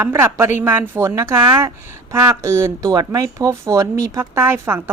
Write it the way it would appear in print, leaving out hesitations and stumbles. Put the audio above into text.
ำหรับปริมาณฝนนะคะ ภาคอื่นตรวจไม่พบฝนมีภาคใต้ฝั่งตะ